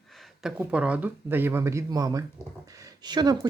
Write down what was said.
Таку пораду дає вам рід мами. Що нам